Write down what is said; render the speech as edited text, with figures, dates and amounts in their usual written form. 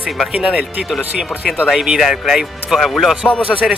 Se imaginan el título 100% da vida al Cry, fabuloso. Vamos a hacer.